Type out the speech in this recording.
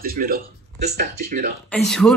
Ich mir doch. Das dachte ich mir doch. Ich hole